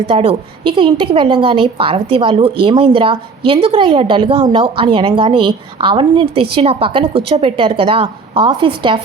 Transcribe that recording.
వెళ్తాడు. ఇక ఇంటికి వెళ్ళంగానే పార్వతి వాళ్ళు ఏమైందిరా, ఎందుకురా ఇలా డల్గా ఉన్నావు అని అనగానే అవనిని తెచ్చి నా పక్కన కూర్చోబెట్టారు కదా ఆఫీస్ స్టాఫ్.